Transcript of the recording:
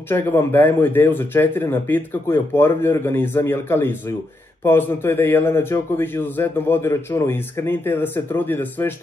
Čega vam dajemo ideju za 4 napitka koji oporavljaju organizam i alkalizuju. Poznato je da Jelena Đoković izuzetno vodi računa o ishrani te da se trudi da sve što